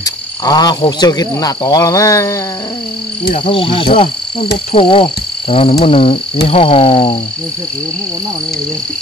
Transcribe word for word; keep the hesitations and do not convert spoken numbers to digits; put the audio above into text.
À, hồ sơ cái nà to lắm á. Đi là không hà thôi, nó tốt thô. Đó nó muốn nó đi ho ho.